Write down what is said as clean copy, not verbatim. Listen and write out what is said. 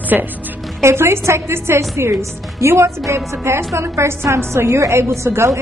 Test. And please take this test serious. You want to be able to pass on the first time so you're able to go.